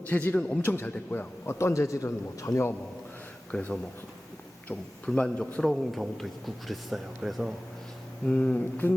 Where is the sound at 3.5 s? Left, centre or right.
Centre.